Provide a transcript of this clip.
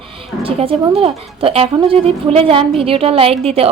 ঠিক আছে বন্ধুরা, তো এখনও যদি ভুলে যান ভিডিওটা লাইক দিতে,